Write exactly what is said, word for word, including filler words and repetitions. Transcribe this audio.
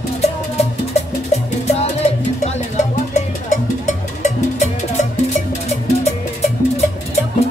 Que sale, que sale la Juanita.